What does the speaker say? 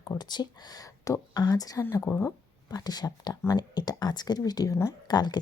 করছি। তো আজ রান্না করব পাটিসাপটা, মানে এটা আজকের ভিডিও নয়, কালকে।